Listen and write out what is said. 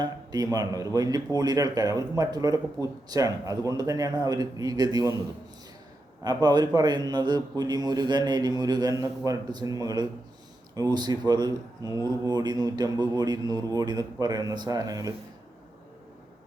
ടീമാണല്ലോ അവർ, വലിയ പോളിയിലെ ആൾക്കാർ. അവർക്ക് മറ്റുള്ളവരൊക്കെ പുച്ഛാണ്. അതുകൊണ്ട് തന്നെയാണ് അവർ ഈ ഗതി വന്നത്. അപ്പോൾ അവർ പറയുന്നത് പുലിമുരുകൻ, എലിമുരുകൻ എന്നൊക്കെ പറഞ്ഞിട്ട് സിനിമകൾ, ലൂസിഫർ 100 കോടി, 150 കോടി, 200 കോടി എന്നൊക്കെ പറയുന്ന സാധനങ്ങൾ.